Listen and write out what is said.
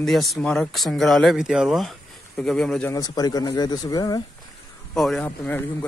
स्मारक संग्रहालय भितिहरवा, क्योंकि अभी हम लोग जंगल सफारी करने गए थे सुबह में। और यहाँ पे मैं अभी।